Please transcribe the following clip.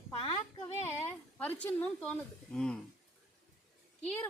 பார்க்கவே பறிச்சுன்னு தோணுது. கீரை.